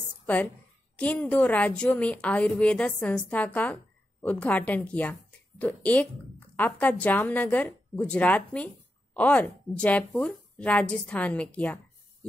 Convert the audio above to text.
पर किन दो राज्यों में आयुर्वेदा संस्था का उद्घाटन किया? तो एक आपका जामनगर गुजरात में और जयपुर राजस्थान में किया।